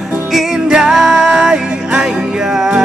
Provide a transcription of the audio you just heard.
Inday, ay.